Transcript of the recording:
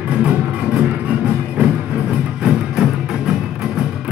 (no speech)